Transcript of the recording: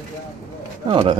Oh, I don't